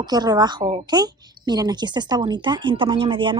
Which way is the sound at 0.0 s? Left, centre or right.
Centre.